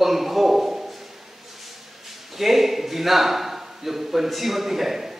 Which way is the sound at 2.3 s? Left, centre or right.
Centre.